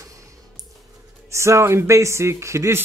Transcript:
So in basic, this